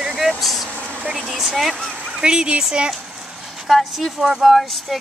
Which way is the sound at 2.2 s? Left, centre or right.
Centre.